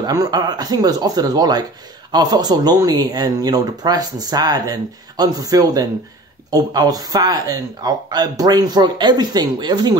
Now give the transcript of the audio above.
I think about this often as well. Like, I felt so lonely and, you know, depressed and sad and unfulfilled, and I was fat and I brain fog, everything was